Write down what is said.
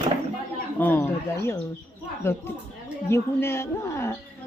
Dawqdzaq-ir-euq, jeqhu nae ngar,